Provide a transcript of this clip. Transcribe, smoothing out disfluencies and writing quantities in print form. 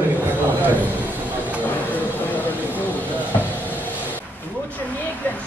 Прокладками. Лучше медленно.